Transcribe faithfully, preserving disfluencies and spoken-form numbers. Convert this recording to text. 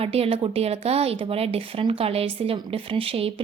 മടിയുള്ള കുട്ടികൾക്ക് ഇതുപോലെ ഡിഫറെൻറ്റ് കളേഴ്സിലും ഡിഫറെൻറ്റ് ഷേപ്പിലും.